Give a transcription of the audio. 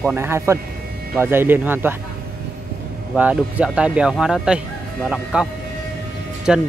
Con này 2 phân và dày liền hoàn toàn. Và đục dẹo tai bèo hoa đá tây và lọng cong. Chân.